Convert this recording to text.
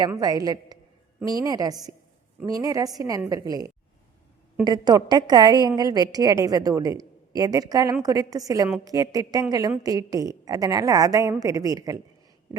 Violet. மீனராசி. மீனராசி நண்பர்களே, இன்று தொட்ட காரியங்கள் வெற்றி அடைவதோடு எதிர்காலம் குறித்து சில முக்கிய திட்டங்களும் தீட்டி அதனால் ஆதாயம் பெறுவீர்கள்.